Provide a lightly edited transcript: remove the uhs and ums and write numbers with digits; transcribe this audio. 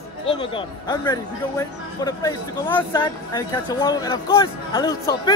Oh my God, I'm ready. We gonna wait for the players to go outside and catch a warm up, and of course, a little top.